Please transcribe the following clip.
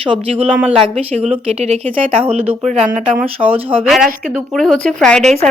সবজিগুলো আমার লাগবে সেগুলো কেটে রেখে যাই, তাহলে দুপুরে রান্নাটা আমার সহজ হবে। আর আজকে দুপুরে হচ্ছে ফ্রাইড রাইস আর